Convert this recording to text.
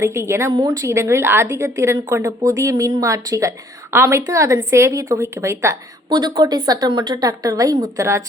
அருகில் என 3 இடங்களில் அதிக திறன் கொண்ட புதிய மின்மாற்றிகள் அமைத்து அதன் சேவையை துவக்கி வைத்தார். புதுக்கோட்டை சட்டமன்ற டாக்டர் வை. முத்துராஜ்.